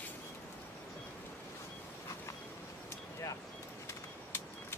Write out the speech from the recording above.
Yeah.